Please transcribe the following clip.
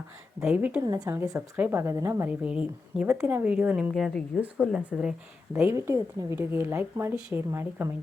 ದಯವಿಟ್ಟು ನನ್ನ ಚಾನಲ್ಗೆ ಸಬ್ಸ್ಕ್ರೈಬ್ ಆಗೋದನ್ನು ಮರಿಬೇಡಿ. ಇವತ್ತಿನ ವೀಡಿಯೋ ನಿಮಗೇನಾದರೂ ಯೂಸ್ಫುಲ್ ಅನಿಸಿದ್ರೆ ದಯವಿಟ್ಟು ಇವತ್ತಿನ ವೀಡಿಯೋಗೆ ಲೈಕ್ ಮಾಡಿ, ಶೇರ್ ಮಾಡಿ, ಕಮೆಂಟ್.